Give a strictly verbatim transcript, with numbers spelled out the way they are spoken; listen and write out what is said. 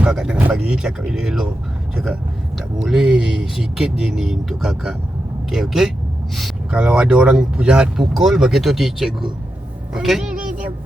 Kakak tak nak bagi, cakap elok-elok. Cakap tak boleh, sikit je ni untuk kakak. Okey, okey. Kalau ada orang jahat pukul, bagi tahu cikgu. Okey?